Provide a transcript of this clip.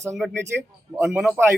संघटनेचे मनपा.